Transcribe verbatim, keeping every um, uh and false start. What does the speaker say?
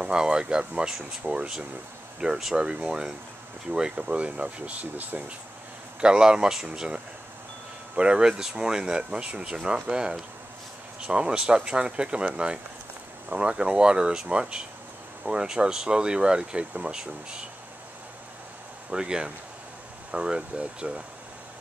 Somehow I got mushroom spores in the dirt, so every morning, if you wake up early enough, you'll see this thing's got a lot of mushrooms in it. But I read this morning that mushrooms are not bad, so I'm gonna stop trying to pick them at night. I'm not gonna water as much. We're gonna try to slowly eradicate the mushrooms. But again, I read that uh,